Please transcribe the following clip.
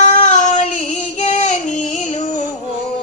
ಗಾಳಿಗೆ ನಿಲುವು.